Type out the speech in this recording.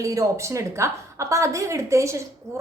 ഈ ഒരു ഓപ്ഷൻ എടുക്കുക. അപ്പോൾ അത് എടുത്തതിന് ശേഷം